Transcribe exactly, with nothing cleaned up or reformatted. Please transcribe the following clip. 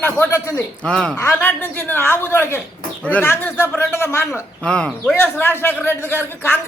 నాకు ఓటు వచ్చింది. ఆ. ఆనాటి నుంచి నేను ఆవు దొడికి కాంగ్రెస్ తప్ప రెండోది మానను. ఆ. వైఎస్ రాజశేఖర రెడ్డి గారికి కాంగ్రెస్.